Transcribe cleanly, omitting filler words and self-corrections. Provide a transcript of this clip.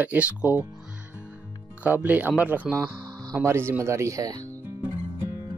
इसको काबिल अमल रखना हमारी ज़िम्मेदारी है।